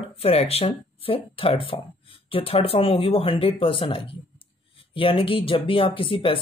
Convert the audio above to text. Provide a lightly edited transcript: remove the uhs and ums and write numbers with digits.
फिर एक्शन, फिर third form. जो थर्ड फॉर्म होगी वो 100% आएगी। यानी कि जब भी आप किसी